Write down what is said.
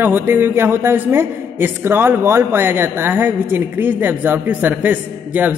होते हुए क्या होता है, उसमें स्क्रॉल वॉल पाया जाता है which increase the absorptive surface, जो।